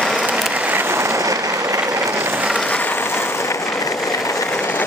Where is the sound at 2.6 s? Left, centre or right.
Centre; by 4.4 s left.